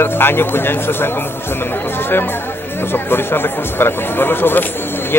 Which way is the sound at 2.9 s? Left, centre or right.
Left.